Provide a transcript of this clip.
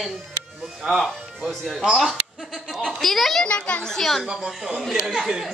Ah, vos decís algo. Tírale una canción.